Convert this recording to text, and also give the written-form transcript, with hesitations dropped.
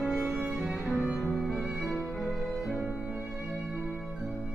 (no speech)